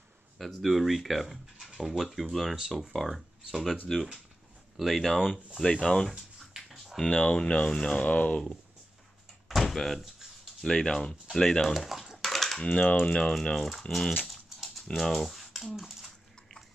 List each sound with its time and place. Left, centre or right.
0.4 s speech: centre
5.6 s speech: centre
6.1 s a sound: centre
7.1 s speech: left
9.5 s door: centre
10.6 s speech: centre
13.0 s speech: centre
13.3 s speech: centre
14.2 s a sound: centre